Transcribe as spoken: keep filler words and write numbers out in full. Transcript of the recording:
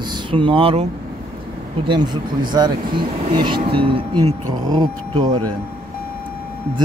Sonoro, podemos utilizar aqui este interruptor.